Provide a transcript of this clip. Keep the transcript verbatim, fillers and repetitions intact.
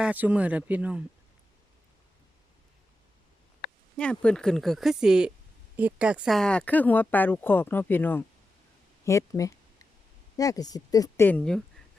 าซุมื้อล่ะพี่น้อง ยามเพิ่นขึ้นก็คือสิเฮ็ดกากซาคือหัวปลาลูกคอกเนาะพี่น้อง เฮ็ดไหม ยายก็สิตื่นเต้นอยู่